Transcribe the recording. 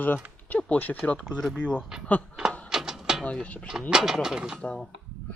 Że ciepło się w środku zrobiło. No i jeszcze pszenicy trochę zostało.